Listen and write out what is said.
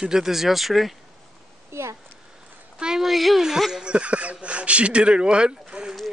You did this yesterday? Yeah. Hi, am I doing that? She did it what?